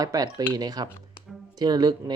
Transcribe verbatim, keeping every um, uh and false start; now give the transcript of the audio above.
ร้อยแปด ปีนะครับ ที่ระลึกใน